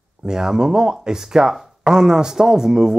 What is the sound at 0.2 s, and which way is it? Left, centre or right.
Speech, centre.